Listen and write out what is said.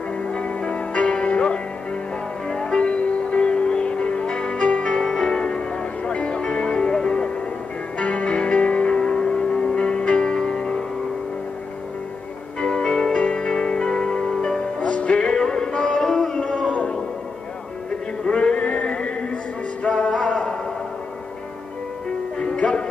Staring all alone at your grace and style. You got